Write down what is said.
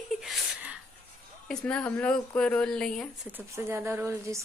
इसमें हम लोग कोई रोल नहीं है, सबसे ज़्यादा रोल जिस।